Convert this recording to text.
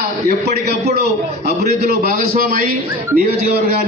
ఎప్పటికప్పుడు అభివృద్ధిలో భాగస్వామి అయి నియోజకవర్గాన్ని.